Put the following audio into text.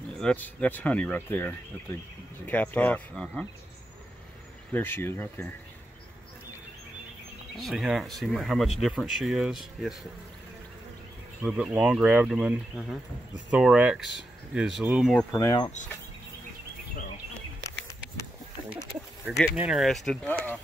That's honey right there that they capped off. Uh-huh. There she is right there. See how much different she is? Yes, sir. A little bit longer abdomen. The thorax is a little more pronounced. Uh-oh. They're getting interested. Uh-oh.